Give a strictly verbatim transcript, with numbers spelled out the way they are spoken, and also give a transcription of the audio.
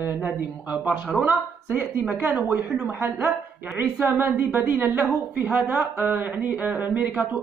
نادي برشلونة، سيأتي مكانه ويحل محله يعني عيسى ماندي بديلا له في هذا يعني الميركاتو.